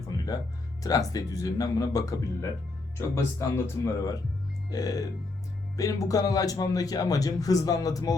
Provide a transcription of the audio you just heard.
Telefonuyla Translate üzerinden buna bakabilirler. Çok basit anlatımları var. Benim bu kanalı açmamdaki amacım hızlı anlatım.